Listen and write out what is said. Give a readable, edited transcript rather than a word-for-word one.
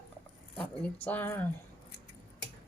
ตัดเลยจ้า